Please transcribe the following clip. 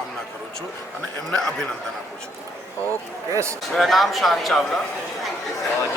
કામના કરું છું અને એમને અભિનંદન આપું છું. ઓકે. मेरा नाम शान चावला।